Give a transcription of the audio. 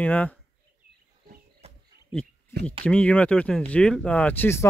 Yine 2024 yil числа.